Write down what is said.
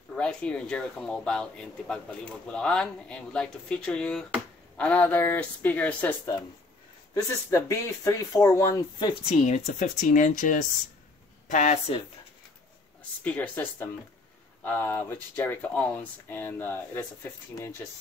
Right here in Jericho Mobile in Tibag, Baliwag, Bulacan, and would like to feature you another speaker system. This is the B34115. It's a 15 inches passive speaker system, which Jericho owns, and it is a 15 inches.